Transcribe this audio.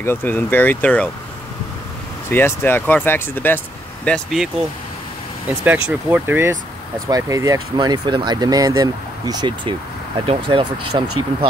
I go through them very thorough. So yes, Carfax is the best vehicle inspection report there is. That's why I pay the extra money for them. I demand them. You should too. I don't settle for some cheap and